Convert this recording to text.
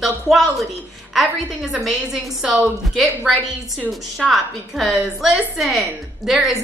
The quality, everything is amazing. So get ready to shop because listen, there is